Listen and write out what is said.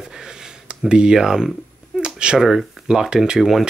The shutter locked into 1,